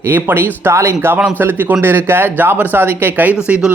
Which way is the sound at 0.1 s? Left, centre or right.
Right.